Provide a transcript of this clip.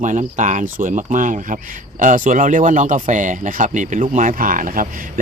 ไม้น้ำตาลสวยมากๆนะครับ สวนเราเรียกว่าน้องกาแฟนะครับนี่เป็นลูกไม้ผ่านะครับ